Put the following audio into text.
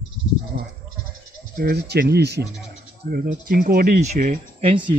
好不好？这个是简易型的，这个都经过力学 ANSI。